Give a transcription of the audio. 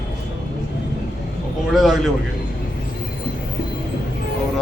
ಒಬ್ಬ ಒಳ್ಳೇದಾಗಲಿ ಅವ್ರಿಗೆ. ಅವರ.